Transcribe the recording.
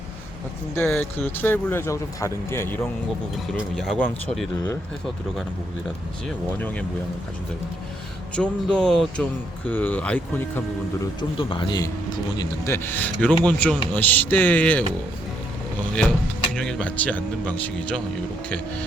근데 그 트레일블레이저하고 좀 다른 게 이런 거 부분들을 야광 처리를 해서 들어가는 부분이라든지 원형의 모양을 가진다든지 좀 더 좀 그 iconic한 부분들을 좀 더 많이 부분이 있는데 이런 건 좀 시대에 균형에 맞지 않는 방식이죠. 이렇게.